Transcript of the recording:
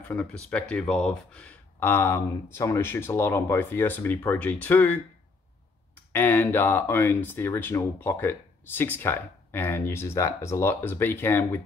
From the perspective of someone who shoots a lot on both the Ursa Mini Pro G2 and owns the original Pocket 6K and uses that as a B cam with